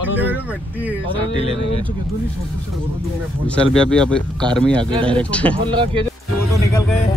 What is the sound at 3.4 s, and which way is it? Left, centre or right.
Speech, centre.